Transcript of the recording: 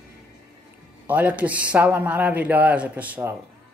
Olha que sala maravilhosa, pessoal.